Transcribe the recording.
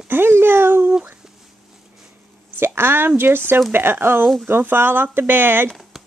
Hello. See, I'm just so bad. Oh, gonna fall off the bed.